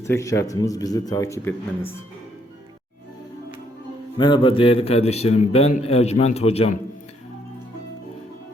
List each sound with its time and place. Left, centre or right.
0.0 s speech: centre
4.2 s a man's voice: left